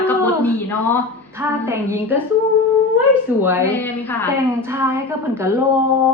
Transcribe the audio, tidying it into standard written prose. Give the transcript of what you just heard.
กับบทนี้เนาะ ถ้าแต่งหญิงก็สวยสวย แม่นค่ะ แต่งชายก็เพิ่นก็หล่อ